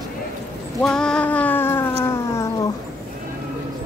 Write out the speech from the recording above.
Wow!